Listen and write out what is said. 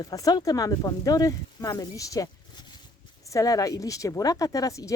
Fasolkę, mamy pomidory, mamy liście selera i liście buraka. Teraz idziemy.